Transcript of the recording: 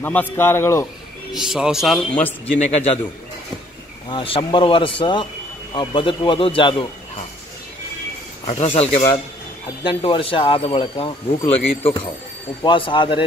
ನಮಸ್ಕಾರಗಳು. 100 साल मस्त जीने का जादू। 100 ವರ್ಷ ಬದುಕುವುದು ಜಾದು. हाँ, 18 साल के बाद 18 ವರ್ಷ ಆದ ಬಳಿಕ भूख लगी तो खाओ। ಉಪವಾಸ ಆದರೆ.